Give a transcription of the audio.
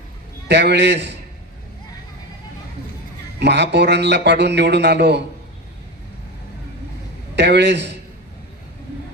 त्यावेळेस महापौरांना पाडून निवडून आलो. त्यावेळेस.